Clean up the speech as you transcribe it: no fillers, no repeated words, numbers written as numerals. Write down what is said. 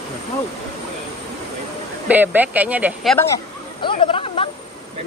Bebek kayaknya deh. Ya Bang ya? Lu udah pernah kan Bang?